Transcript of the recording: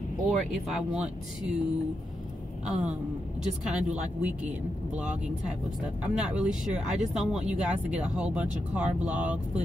Or if I want to just kind of do like weekend vlogging type of stuff. I'm not really sure. I just don't want you guys to get a whole bunch of car vlog footage.